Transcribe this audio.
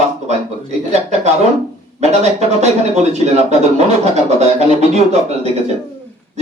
বাস্তবায়ন করছে। এটার একটা কারণ, ম্যাডাম একটা কথা এখানে বলেছিলেন, আপনাদের মনে থাকার কথা, এখানে ভিডিও তো আপনারা দেখেছেন।